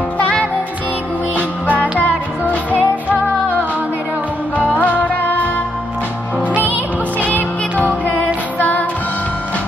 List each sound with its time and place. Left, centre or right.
0.2 s music: left
1.3 s music: right
4.7 s music: left
7.2 s music: left